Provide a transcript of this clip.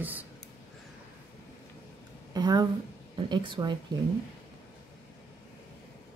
I have an XY plane.